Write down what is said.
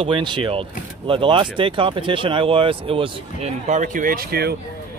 Windshield. The last state competition it was in Barbecue HQ.